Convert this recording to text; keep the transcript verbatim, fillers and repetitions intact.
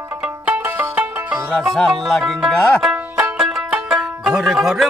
তোরা ঝাল লাগেঙ্গা ঘরে ঘরে।